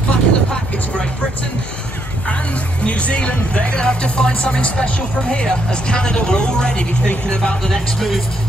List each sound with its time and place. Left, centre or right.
0.1 s vehicle: centre
2.2 s speech: left
7.6 s speech: centre